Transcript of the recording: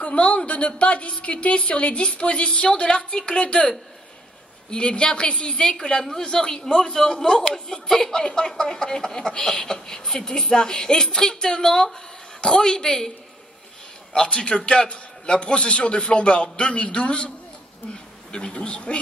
Commande de ne pas discuter sur les dispositions de l'article 2. Il est bien précisé que la morosité, c'était ça, est strictement prohibée. Article 4. La procession des Flambards 2012. 2012.